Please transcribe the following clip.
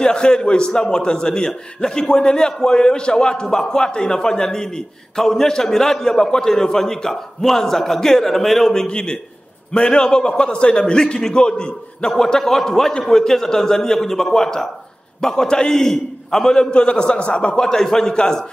Kheri Waislamu wa Tanzania, lakini kuendelea kuwaelewesha watu BAKWATA inafanya nini, kaonyesha miradi ya BAKWATA inayofanyika Mwanza, Kagera na maeneo mengine, maeneo ambayo BAKWATA sasa inamiliki migodi na kuwataka watu waje kuwekeza Tanzania kwenye BAKWATA. BAKWATA hii ambayo leo mtu anaweza kusema BAKWATA haifanyi kazi.